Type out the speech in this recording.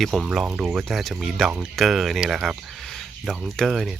ที่ผมลองดูก็น่าจะมีดองเกอร์นี่แหละครับ ดองเกอร์เนี่ย